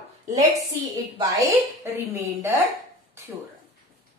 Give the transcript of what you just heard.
Let's see it by remainder theorem.